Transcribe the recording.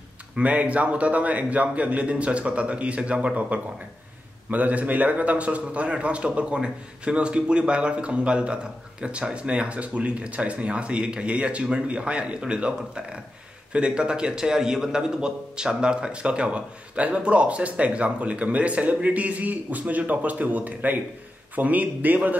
मैं एग्जाम होता था, मैं एग्जाम के अगले दिन सर्च करता था कि इस एग्जाम का टॉपर कौन है। मतलब जैसे मैं 11th में था, मैं सर्च करता था एडवांस टॉपर कौन है, फिर मैं उसकी पूरी बायोग्राफी खंगालता था कि अच्छा इसने यहाँ से स्कूलिंग की, अच्छा इसने यहाँ से ये किया, ये अचीवमेंट भी, हाँ यार ये तो डिजर्व करता है यार। फिर देखता था कि अच्छा यार ये बंदा भी तो बहुत शानदार था, इसका क्या हुआ। तो ऐसे मैं पूरा ऑब्सेस था एग्जाम को लेकर। मेरे सेलिब्रिटीज ही उसमें जो टॉपर्स थे वो थे, right. For me they were the